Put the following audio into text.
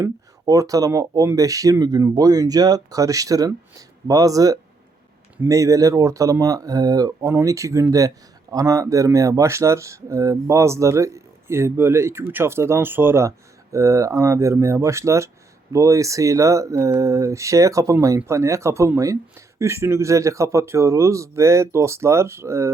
Ortalama 15-20 gün boyunca karıştırın. Bazı meyveler ortalama 10-12 günde ana vermeye başlar. Bazıları böyle 2-3 haftadan sonra ana vermeye başlar. Dolayısıyla şeye kapılmayın, paniğe kapılmayın. Üstünü güzelce kapatıyoruz ve dostlar.